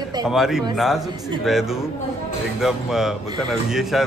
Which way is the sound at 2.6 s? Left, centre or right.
Centre.